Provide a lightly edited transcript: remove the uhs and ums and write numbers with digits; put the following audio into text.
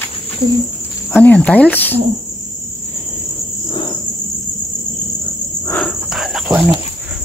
Ano yan, tiles? Oo. Akala ko ano.